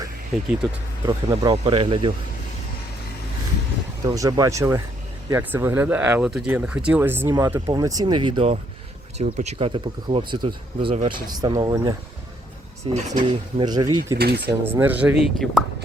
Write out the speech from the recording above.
Який тут трохи набрав переглядів, то вже бачили, як це виглядає, але тоді я не хотілося знімати повноцінне відео. Хотіли почекати, поки хлопці тут дозавершать встановлення всієї цієї нержавійки. Дивіться, з нержавійки.